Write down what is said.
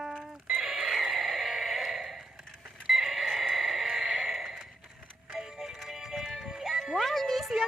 ว้ายมีเสียง